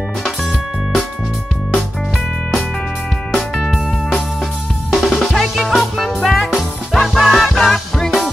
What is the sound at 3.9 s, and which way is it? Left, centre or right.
Music, centre.